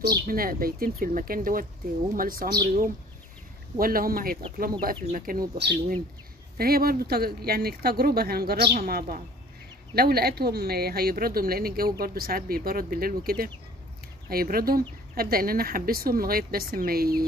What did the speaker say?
هنا بايتين في المكان دوت وهم لسه عمر يوم، ولا هم هيتأقلموا بقى في المكان ويبقوا حلوين. فهي برضو يعني تجربة هنجربها مع بعض. لو لقيتهم هيبردهم، لأن الجو برضو ساعات بيبرد بالليل وكده هيبردهم، هبدأ ان أنا احبسهم لغاية بس ما.